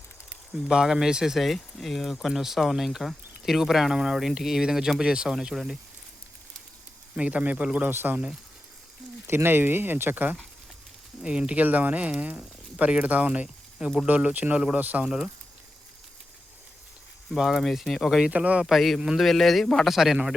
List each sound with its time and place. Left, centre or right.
0.7 s speech: centre
7.2 s speech: right
7.9 s speech: right
9.2 s speech: right
11.2 s speech: centre
17.3 s speech: centre
18.3 s speech: right
18.6 s a man's voice: centre
19.9 s speech: centre